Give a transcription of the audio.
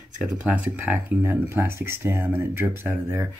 It's got the plastic packing nut and the plastic stem, and it drips out of there.